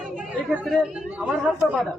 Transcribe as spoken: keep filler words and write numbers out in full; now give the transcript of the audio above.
এক্ষেত্রে আমার হাতটা বাঁধা।